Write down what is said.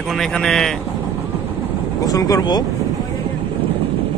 এখন এখানে গোসল করব।